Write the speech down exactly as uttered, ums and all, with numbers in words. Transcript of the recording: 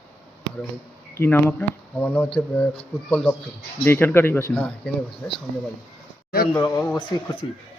আর ওই- কি নাম আপনার? আমার নাম হচ্ছে আহ, উৎপল দত্ত। আপনি এখানকারই বাসিন্দা? হ্যাঁ, এখানে বসে, সামনে বাড়ি। অবশ্যই খুশি।